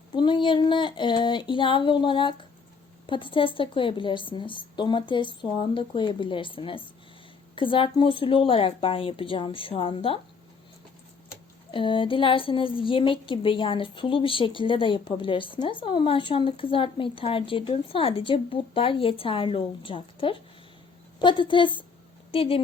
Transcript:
Bunun yerine ilave olarak patates de koyabilirsiniz. Domates, soğan da koyabilirsiniz. Kızartma usulü olarak ben yapacağım şu anda. Dilerseniz yemek gibi, yani sulu bir şekilde de yapabilirsiniz. Ama ben şu anda kızartmayı tercih ediyorum. Sadece butlar yeterli olacaktır. Patates dediğim